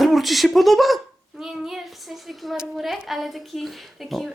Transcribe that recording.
Marmur ci się podoba? Nie, nie w sensie taki marmurek, ale taki.